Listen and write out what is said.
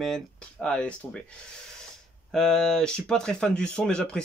Ah, laisse tomber. Je suis pas très fan du son, mais j'apprécie.